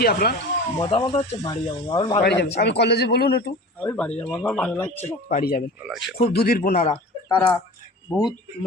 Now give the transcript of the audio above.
কি আপনার মতামত হচ্ছে বাড়ি যাবো, আমার ভালো বাড়ি যাবেন। আমি কলেজে বলুন একটু। আমি বাড়ি যাবো, আমার ভালো লাগছে না। বাড়ি যাবেন। খুব দুধের বোনারা, তারা বহুত।